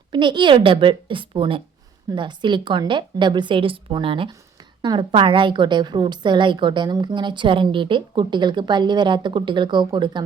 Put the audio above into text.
പിന്നെ ഈ ഒരു ഡബിൾ സ്പൂണ്, എന്താ സിലിക്കോണിന്റെ ഡബിൾ സൈഡ് സ്പൂണാണ്. നമ്മുടെ പഴമായിക്കോട്ടെ ഫ്രൂട്ട്സുകളായിക്കോട്ടെ നമുക്കിങ്ങനെ ചുരണ്ടിയിട്ട് കുട്ടികൾക്ക്, പല്ല് വരാത്ത കുട്ടികൾക്കൊക്കെ കൊടുക്കാൻ.